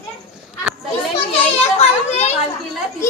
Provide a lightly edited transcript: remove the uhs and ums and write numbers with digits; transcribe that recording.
सगळ्यांनी यायचं पालखीला.